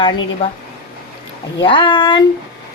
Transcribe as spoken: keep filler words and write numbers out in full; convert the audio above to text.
Karne, di ba? Ayan.